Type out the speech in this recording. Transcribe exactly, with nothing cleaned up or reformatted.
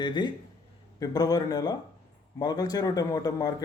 తేదీ ఫిబ్రవరి నెల, Mulakalacheruvu tomato market.